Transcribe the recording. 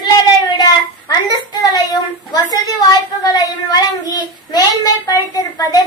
சிலரை விட அந்தஸ்துகளையும் வசதி வாய்ப்புகளையும் வழங்கி மேன்மைப்படுத்தியிருப்பதை.